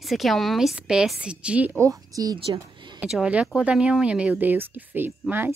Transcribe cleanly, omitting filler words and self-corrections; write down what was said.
Isso aqui é uma espécie de orquídea. Gente, olha a cor da minha unha, meu Deus, que feio. Mas